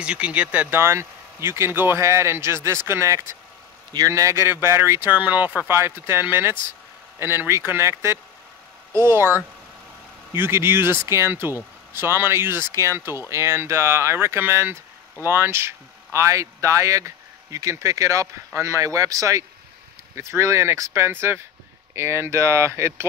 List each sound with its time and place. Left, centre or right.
0.0 s speech: centre
0.7 s speech: right
5.7 s speech: right